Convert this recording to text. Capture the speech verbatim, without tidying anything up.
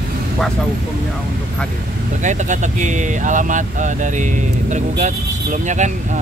Kuasa hukumnya untuk hadir. Terkait teka-teki alamat uh, dari tergugat sebelumnya kan.